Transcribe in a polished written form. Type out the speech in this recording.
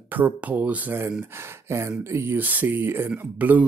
purples and you see in blue.